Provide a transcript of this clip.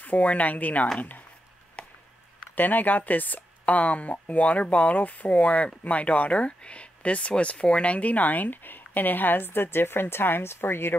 $4.99. Then I got this water bottle for my daughter. This was $4.99, and it has the different times for you to